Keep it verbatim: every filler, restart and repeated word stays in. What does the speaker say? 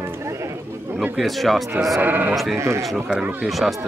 locuiesc și astăzi, sau moștenitorii celor care locuiesc și astăzi.